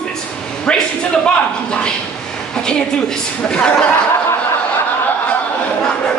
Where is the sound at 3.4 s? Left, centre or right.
Centre.